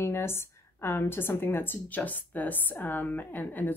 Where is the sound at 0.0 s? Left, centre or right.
Left.